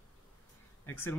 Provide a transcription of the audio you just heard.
এক্সের।